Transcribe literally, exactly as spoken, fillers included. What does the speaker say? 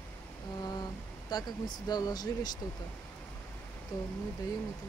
А, так как мы сюда вложили что-то, то мы даем это.